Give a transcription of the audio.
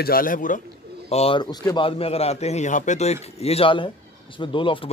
जाल है पूरा। और उसके बाद में अगर आते हैं यहाँ पे तो एक ये जाल है, इसमें दो लॉफ्ट।